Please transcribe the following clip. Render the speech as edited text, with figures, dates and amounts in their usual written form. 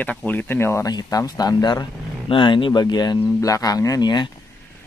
Kita kulitin ya warna hitam standar. Nah, ini bagian belakangnya nih ya.